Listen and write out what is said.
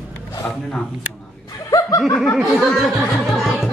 अपने नाखून सोना।